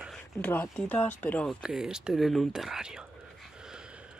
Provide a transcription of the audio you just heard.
Ratitas, pero que estén en un terrario.